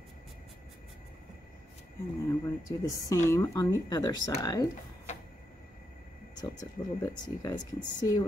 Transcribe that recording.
And then I'm going to do the same on the other side. Tilt it a little bit so you guys can see.